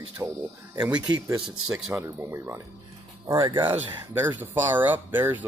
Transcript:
Total, and we keep this at 600 when we run it. All right, guys, there's the fire up. There's the